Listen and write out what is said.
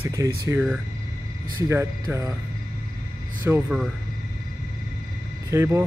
The case here, you see that silver cable?